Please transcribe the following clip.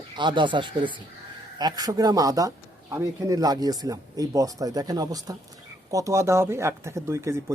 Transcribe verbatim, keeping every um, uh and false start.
আদা চাষ করেছি, একশো গ্রাম আদা আমি এখানে লাগিয়েছিলাম এই বস্তায়। দেখেন অবস্থা, কত আদা হবে, এক থেকে দুই কেজি।